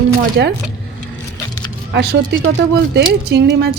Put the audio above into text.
মজার। আর সত্যি কথা বলতে চিংড়ি মাছ।